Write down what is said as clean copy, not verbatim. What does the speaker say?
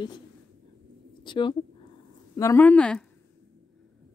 Чё? Нормальная?